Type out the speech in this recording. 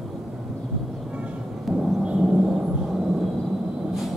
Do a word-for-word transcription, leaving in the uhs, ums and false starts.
(no speech)